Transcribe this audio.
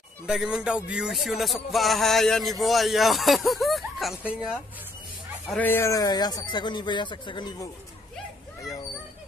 Dakeming da·o BOC-ona sokbaaha, ia nibo, aiao. Kal·enga. Aro ia saksako nibo, ia saksako nibo. Aiao.